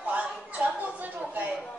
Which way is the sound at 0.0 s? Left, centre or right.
Right.